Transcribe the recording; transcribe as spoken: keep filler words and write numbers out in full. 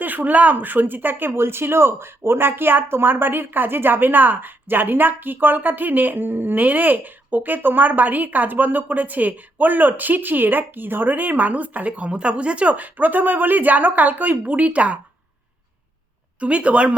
শুনলাম সঞ্চিতাকে বলছিল ও নাকি আর তোমার বাড়ির কাজে যাবে না, জানি না কী কলকাঠি নেড়ে ওকে তোমার বাড়ির কাজ বন্ধ করেছে করলো। ছি ছি, এরা কী ধরনের মানুষ! তাহলে ক্ষমতা বুঝেছো? প্রথমে বলি, জানো কালকে ওই বুড়িটা, তুমি তোমার।